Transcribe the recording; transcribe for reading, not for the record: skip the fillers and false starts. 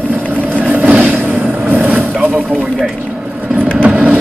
Salvo core engaged.